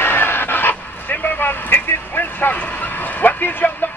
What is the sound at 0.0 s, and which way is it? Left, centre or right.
Dog, left.